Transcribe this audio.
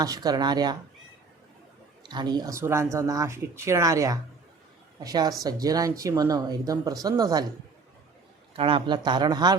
नाश करणाऱ्या आणि असुरांचा नाश इच्छिणाऱ्या अशा सज्जनांची मनं एकदम प्रसन्न झाली, कारण आपला तारणहार.